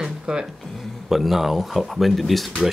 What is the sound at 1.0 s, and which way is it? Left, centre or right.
Speech, centre.